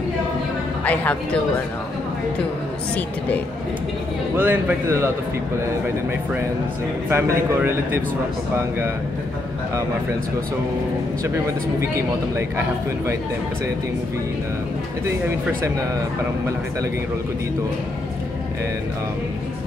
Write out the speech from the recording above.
I have to see today? Well, I invited a lot of people. I invited my friends, family ko, relatives from Pampanga, mga friends ko. So, syempre when this movie came out, I'm like, I have to invite them kasi ito yung movie na, ito yung, I mean, first time na parang malaki talaga yung role ko dito. And